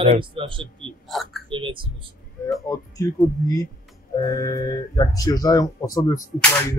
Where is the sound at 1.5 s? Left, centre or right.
Right.